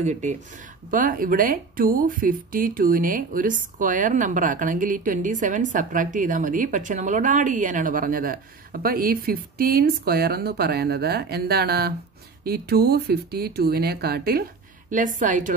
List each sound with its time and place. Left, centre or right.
0.0 s speech: right